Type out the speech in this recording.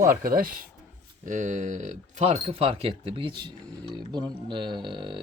Bu arkadaş farkı fark etti. Bu hiç bunun.